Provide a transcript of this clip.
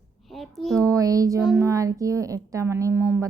তো এই জন্য আর কি একটা মানে মোমবাতি।